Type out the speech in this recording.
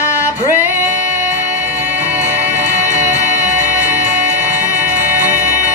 Brain.